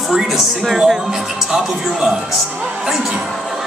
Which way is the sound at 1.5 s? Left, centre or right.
Centre.